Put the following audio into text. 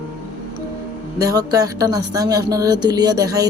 দেখো একটা নাস্তা আমি আপনারা তুলিয়া দেখাই।